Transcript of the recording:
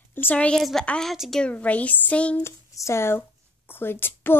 I'm sorry guys, but I have to go racing, so goodbye.